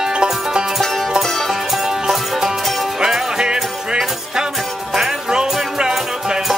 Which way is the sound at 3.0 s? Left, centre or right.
Centre.